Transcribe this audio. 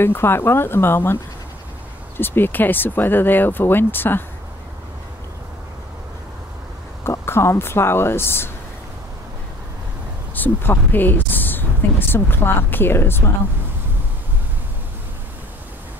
Doing quite well at the moment. Just be a case of whether they overwinter. Got cornflowers, some poppies, I think there's some clarkia as well.